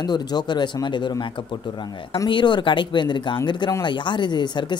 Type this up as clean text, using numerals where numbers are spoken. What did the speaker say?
வந்து ஒரு ஜோக்கர் வேஷம் மாதிரி ஏதோ ஒரு மேக்கப் போட்டு விடுறாங்க. நம்ம ஹீரோ ஒரு கடைக்கு போயிருந்திருக்கான். அங்க இருக்கிறவங்கள யார் இது சர்க்கஸ்